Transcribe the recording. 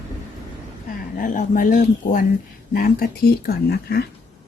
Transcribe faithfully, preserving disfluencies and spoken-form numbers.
ค่ะแล้วเรามาเริ่มกวนน้ำกะทิก่อนนะคะ